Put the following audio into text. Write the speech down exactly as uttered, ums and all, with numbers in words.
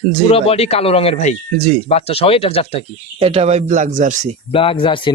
পুরো বডি কালো রঙের ভাই। জি। বাচ্চা সহ এটার জাতটা কি? এটা ভাই black jersey. Black jersey.